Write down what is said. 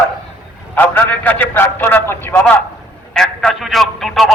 আপনাদের কাছে প্রার্থনা করছি বাবা, একটা সুযোগ দুটো।